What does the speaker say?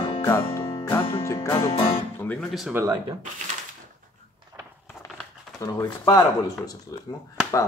Κάτω, κάτω και κάτω, πάνω. Τον δείχνω και σε βελάκια. Τον έχω δείξει πάρα πολλές φορές αυτό το ρυθμό. Πάνω.